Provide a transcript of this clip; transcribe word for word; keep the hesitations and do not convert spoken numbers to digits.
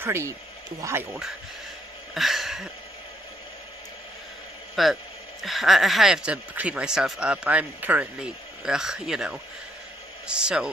Pretty wild. But I, I have to clean myself up. I'm currently, ugh, you know. So.